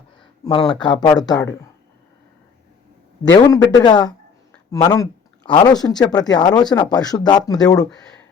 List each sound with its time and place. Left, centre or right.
0.7 s speech: centre
3.3 s speech: centre